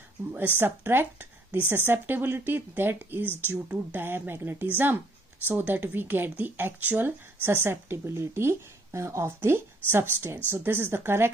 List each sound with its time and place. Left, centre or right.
0.6 s speech: right